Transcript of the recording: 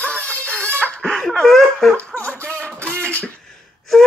You call pig.